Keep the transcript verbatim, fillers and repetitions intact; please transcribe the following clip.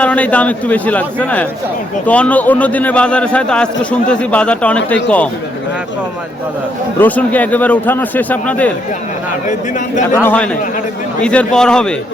কারণেই দাম একটু বেশি লাগছে না? তো অন্য অন্য দিনের বাজারে সাথে আজকে শুনতেছি বাজারটা অনেকটাই কম। রসুন কি একেবারে উঠানো শেষ আপনাদের? এখনো হয় নাই, ঈদের পর হবে।